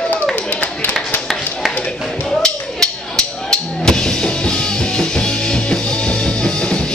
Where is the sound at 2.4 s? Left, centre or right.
Centre.